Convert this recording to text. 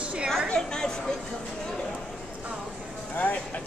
I cannot speak Korean. Oh, okay. All right.